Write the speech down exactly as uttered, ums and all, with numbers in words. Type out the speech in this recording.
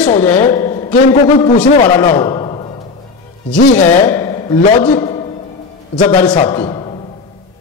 हो जाए कि इनको कोई पूछने वाला ना हो। ये है लॉजिक जरदारी साहब की।